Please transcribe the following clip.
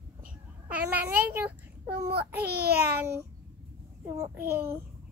Bạn bạn ấy chú Mộ Hiền. Chú Mộ Hiền.